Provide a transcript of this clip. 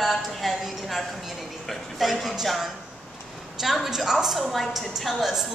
Proud to have you in our community. Thank you very much. Thank you, John. John, would you also like to tell us